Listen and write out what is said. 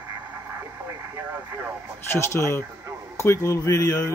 It's just a quick little video.